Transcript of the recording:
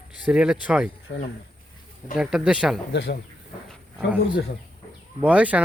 সিরিয়ালের 6। 6 নম্বর। এটা একটা দেশাল। দেশাল, সব গরু দেশাল। বয়স?